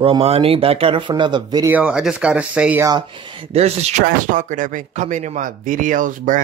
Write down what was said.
Romani back at it for another video. I just gotta say, y'all, there's this trash talker that been coming in my videos, bruh.